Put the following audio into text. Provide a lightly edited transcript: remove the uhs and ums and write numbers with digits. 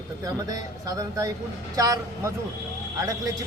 तर त्यामध्ये साधारणतः एकूण 4 मजूर अडकल्याची.